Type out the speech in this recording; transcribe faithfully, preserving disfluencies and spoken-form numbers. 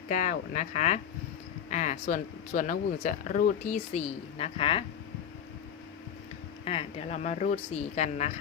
เก้า นะคะ อ่าส่วนส่วนน้องวึงจะรูดที่ สี่ นะคะ อ่าเดี๋ยวเรามารูด สี่ กันนะคะ